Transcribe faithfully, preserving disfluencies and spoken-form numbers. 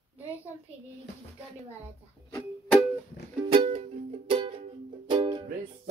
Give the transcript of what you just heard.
रेशम फेरि गीत गाउनेवाला छ। रेशम।